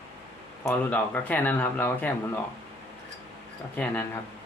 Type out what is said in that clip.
พอหลุดออกก็แค่นั้นครับ เราก็แค่หมุนออก ก็แค่นั้นครับ